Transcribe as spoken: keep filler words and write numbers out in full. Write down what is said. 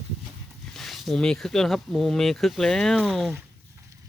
หมูเมคึกแล้วนะครับหมูเมคึกแล้ว